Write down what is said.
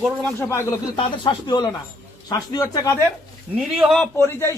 গরুর মাংস পাওয়া গেল, কিন্তু তাদের শাস্তি হলো না। শাস্তি হচ্ছে কাদের? নিরীহ পরিযায়ী।